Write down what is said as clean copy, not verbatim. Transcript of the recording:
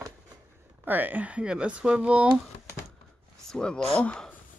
All right, I got a swivel, swivel.